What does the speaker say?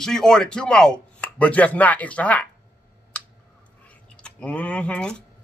She ordered two more, but just not extra hot.